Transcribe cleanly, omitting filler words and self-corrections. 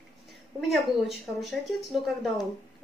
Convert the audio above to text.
У меня был очень хороший отец, но когда он